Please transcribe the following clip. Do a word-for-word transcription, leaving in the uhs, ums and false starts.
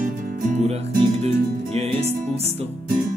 W górach nigdy nie jest pusto.